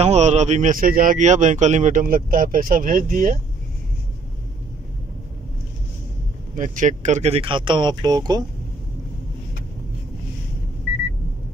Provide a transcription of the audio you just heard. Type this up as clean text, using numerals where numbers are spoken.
हूँ और अभी मैसेज आ गया, बैंक वाली मैडम लगता है पैसा भेज दिए। मैं चेक करके दिखाता हूँ आप लोगों को।